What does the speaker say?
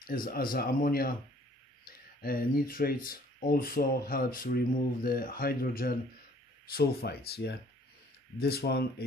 As ammonia nitrates, also helps remove the hydrogen sulfides. Yeah, this one.